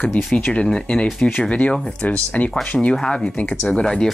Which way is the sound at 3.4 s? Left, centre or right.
Left.